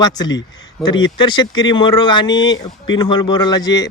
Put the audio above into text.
वाचली तर इतर शेतकरी मररोग आणि पिनहोल बोरला जे.